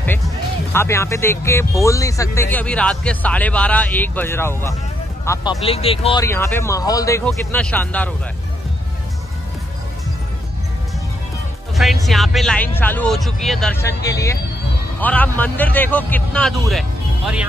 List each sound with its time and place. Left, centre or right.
0.7 s speech: centre
6.2 s speech: centre
11.7 s speech: centre